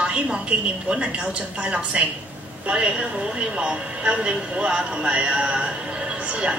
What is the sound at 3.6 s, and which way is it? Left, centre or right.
Speech, right.